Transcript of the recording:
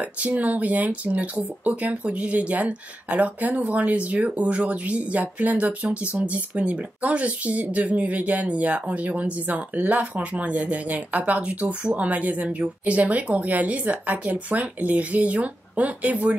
Qu'ils n'ont rien, qu'ils ne trouvent aucun produit vegan, alors qu'en ouvrant les yeux, aujourd'hui, il y a plein d'options qui sont disponibles. Quand je suis devenue végane il y a environ 10 ans, là franchement, il n'y avait rien, à part du tofu en magasin bio. Et j'aimerais qu'on réalise à quel point les rayons ont évolué.